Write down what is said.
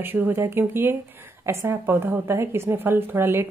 शुरू हो जाए, क्योंकि ये ऐसा पौधा होता है कि इसमें फल थोड़ा लेट।